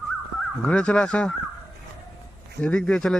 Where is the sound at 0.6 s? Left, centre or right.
Centre.